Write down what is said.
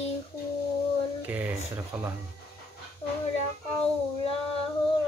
Oke, sadaqallah. Sadaqallahul.